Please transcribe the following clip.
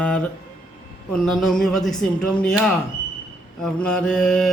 অন্যান্য homeopathic symptom নিয়ে আপনার।